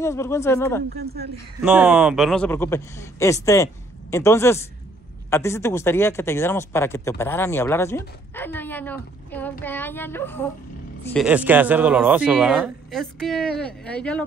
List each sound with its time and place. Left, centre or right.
0.0 s speech: centre
0.8 s speech: right
1.6 s speech: centre